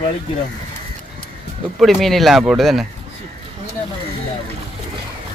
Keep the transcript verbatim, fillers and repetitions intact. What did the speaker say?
இப்படி மீன் இல்லாமல் போடுது என்ன?